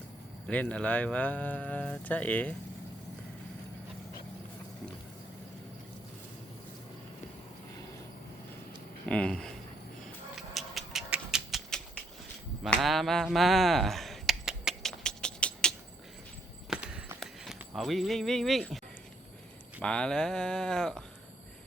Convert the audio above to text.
เล่นอะไรวะ จ๊ะเอ๋ มา มา มา เอา วิ่ง วิ่ง วิ่ง วิ่ง มาแล้ว